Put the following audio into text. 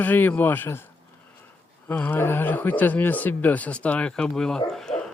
Же ебашит. Ага, я говорю, хуй ты от меня съебешься, старая кобыла.